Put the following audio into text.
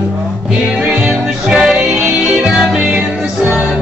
Here in the shade, I'm in the sun.